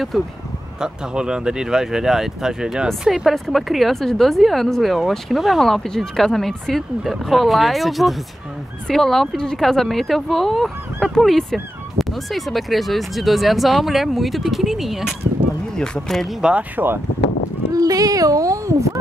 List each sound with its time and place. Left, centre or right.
0.1 s speech: centre
0.7 s speech: centre
15.7 s speech: centre
16.3 s speech: centre
16.7 s speech: right
17.7 s speech: right